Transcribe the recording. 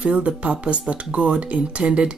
The purpose that God intended.